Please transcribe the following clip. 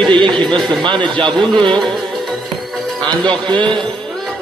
یکی مثل من جوون رو انداخته.